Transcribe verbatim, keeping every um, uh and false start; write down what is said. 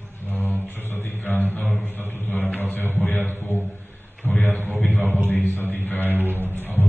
Čo sa týka návrhu štatútu a rokovacieho poriadku, poriadku obidva body sa týkajú.